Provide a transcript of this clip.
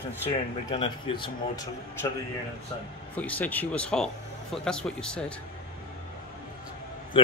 Concerned we're going to have to get some more chiller units in. I thought you said she was hot. I thought that's what you said.